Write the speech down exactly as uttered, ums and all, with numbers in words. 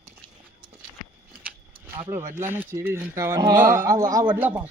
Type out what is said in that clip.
આપણે વડલાને ચીડી હંતાવાનું. હા, આ આ વડલા.